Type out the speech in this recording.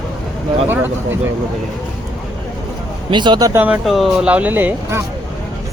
मी स्वतः टोमॅटो लावलेले आहे.